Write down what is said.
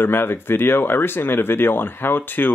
Mavic video. I recently made a video on how to